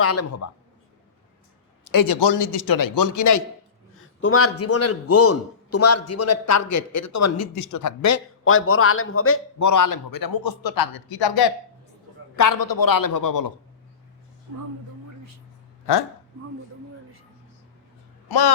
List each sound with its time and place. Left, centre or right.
0.0 s a man's voice: left
1.9 s a man's voice: left
2.1 s speech: left
4.2 s a man's voice: left
9.6 s speech: left
12.4 s speech: left
18.3 s speech: left